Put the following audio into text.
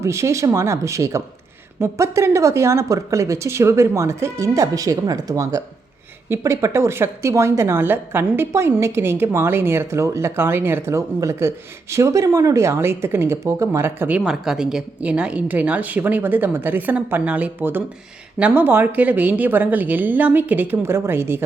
விசேஷமான அபிஷேகம். 32 வகையான பொருட்களை வச்சு சிவபெருமானுக்கு இந்த அபிஷேகம் நடத்துவாங்க. இப்படிப்பட்ட ஒரு சக்தி வாய்ந்த நாளில் கண்டிப்பாக இன்றைக்கி நீங்கள் மாலை நேரத்திலோ இல்லை காலை நேரத்திலோ உங்களுக்கு சிவபெருமானுடைய ஆலயத்துக்கு நீங்கள் போக மறக்கவே மறக்காதீங்க. ஏன்னா இன்றைய நாள் சிவனை வந்து நம்ம தரிசனம் பண்ணாலே போதும், நம்ம வாழ்க்கையில் வேண்டிய வரங்கள் எல்லாமே கிடைக்குங்கிற ஒரு ஐதீகம்.